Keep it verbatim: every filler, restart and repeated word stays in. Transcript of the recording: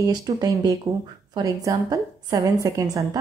ಎಷ್ಟು ಟೈಮ್ ಬೇಕು? For example seven seconds ಅಂತ.